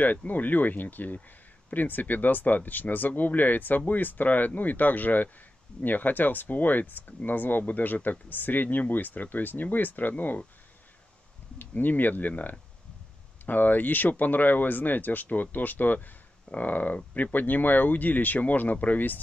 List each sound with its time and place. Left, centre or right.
0.3 s speech: left
11.5 s speech: left